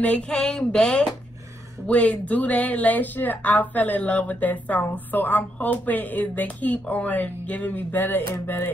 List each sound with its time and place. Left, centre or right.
0.0 s speech: left
1.9 s speech: left